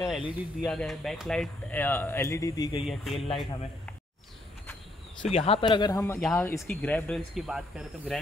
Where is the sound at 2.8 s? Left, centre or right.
Centre.